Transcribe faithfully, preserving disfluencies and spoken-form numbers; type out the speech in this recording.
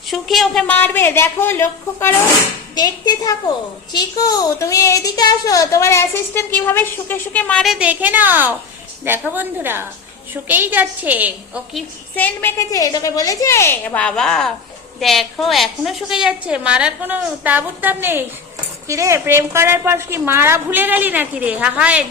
সুখে ওকে মারবে, দেখো, লক্ষ্য করো, দেখতে থাকো। চিকু, তুমি এদিকে আসো, তোমার অ্যাসিস্ট্যান্ট কিভাবে শুকে শুকে মারে দেখে নাও। দেখো বন্ধুরা, শুকেই যাচ্ছে। ও কি সেন্ট মেখেছে তোকে বলেছে? বাবা, দেখো এখনো শুকে যাচ্ছে, মারার কোনো তাবুর তাব নেই। কিরে, প্রেম করার পর কি মারা ভুলে গেলি নাকি রে? হাহায়।